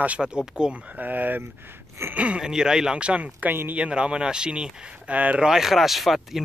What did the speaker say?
Wat opkom. In die ry langsaan kan jy nie een Ramana sien nie. Raaigras vat.